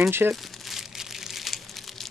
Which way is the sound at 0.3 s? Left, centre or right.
Centre.